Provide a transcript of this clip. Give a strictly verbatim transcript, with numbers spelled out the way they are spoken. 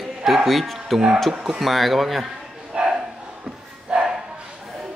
Tứ quý tùng trúc cúc mai các bác nha.